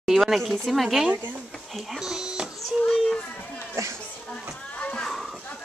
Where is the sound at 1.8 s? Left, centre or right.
Centre.